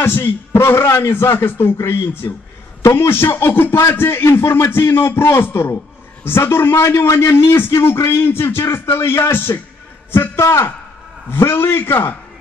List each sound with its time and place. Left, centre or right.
0.0 s a man's voice: left